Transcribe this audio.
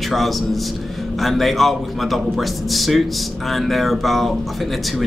Trousers, and they are with my double-breasted suits, and they're about, I think they're 2